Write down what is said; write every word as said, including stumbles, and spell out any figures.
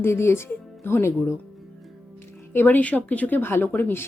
দিয়ে দিয়েছি ধনে গুঁড়ো। এবার এই সব কিছুকে ভালো করে মিশিয়ে।